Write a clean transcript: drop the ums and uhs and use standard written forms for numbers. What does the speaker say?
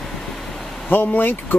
HomeLink.